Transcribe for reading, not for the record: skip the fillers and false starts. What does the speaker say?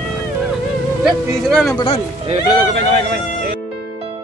Cek, di sana 4 hari. Belum, kemai, kemai, kemai.